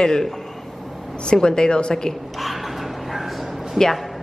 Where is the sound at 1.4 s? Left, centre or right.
Left.